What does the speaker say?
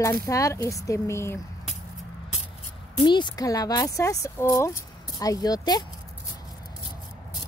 Plantar mis calabazas o ayote.